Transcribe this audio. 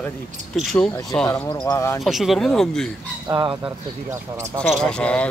ټیک شو. ښه، شترمرغ هم دي. ښه.